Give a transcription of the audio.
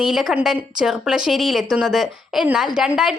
നീലകണ്ഠൻ ചെർപ്പുളശ്ശേരിയിലെത്തുന്നത്. എന്നാൽ 2000.